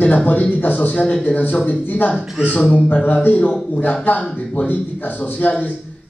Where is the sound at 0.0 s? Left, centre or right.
Left.